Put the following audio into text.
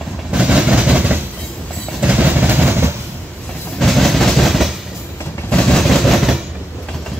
(no speech)